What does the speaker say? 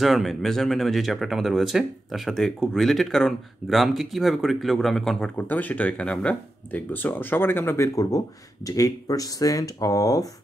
Measurement নামে যে চ্যাপ্টারটা আমাদের রয়েছে তার সাথে খুব রিলেটেড, কারণ গ্রামকে কীভাবে করে কিলোগ্রামে কনভার্ট করতে হবে সেটা এখানে আমরা দেখব। সো সবার আগে আমরা বের করব যে 8% অফ